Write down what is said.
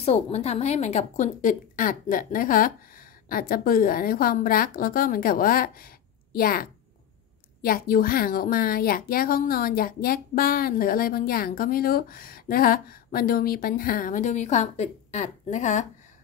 สุข มันทำให้เหมือนกับคุณอึดอัดนะคะ อาจจะเบื่อในความรัก แล้วก็เหมือนกับว่า อยากอยู่ห่างออกมา อยากแยกห้องนอน อยากแยกบ้านหรืออะไรบางอย่างก็ไม่รู้นะคะ มันดูมีปัญหา มันดูมีความอึดอัดนะคะ